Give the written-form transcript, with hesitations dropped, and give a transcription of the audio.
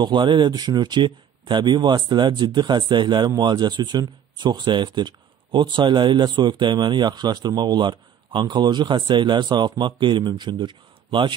Çoxları elə düşünür ki, təbii vasitələr ciddi xəstəliklərin müalicəsi üçün çox zəifdir. Ot çayları ilə soyuq dəyməni yaxşılaşdırmaq olar. Onkoloji xəstəlikləri sağaltmaq qeyri-mümkündür. Lakin